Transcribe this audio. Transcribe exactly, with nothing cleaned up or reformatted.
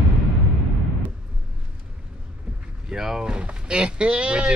Yo. We